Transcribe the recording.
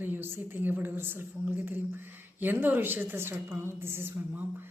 You see, think about yourself. உங்களுக்கு தெரியும், எந்த ஒரு விஷயத்தை ஸ்டார்ட் பண்ணாலும் this is my mom.